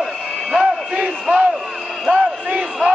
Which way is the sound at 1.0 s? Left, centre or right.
Right.